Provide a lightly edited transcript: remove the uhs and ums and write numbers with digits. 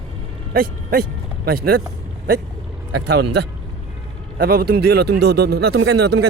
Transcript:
এই এই ভাই এই এক থাউন যা। এ বাবু, তুমি দিও, তুমি দো দো না, তুমি কেন না, তুমি।